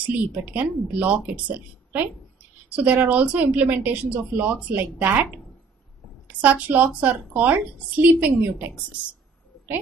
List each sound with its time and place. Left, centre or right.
0.0 s a woman's voice: centre
2.7 s a woman's voice: centre